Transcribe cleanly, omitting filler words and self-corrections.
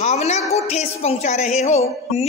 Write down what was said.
भावना को ठेस पहुंचा रहे हो।